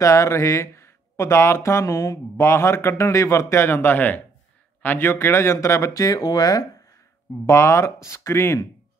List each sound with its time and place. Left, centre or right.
0.0 s speech: left
7.4 s speech: left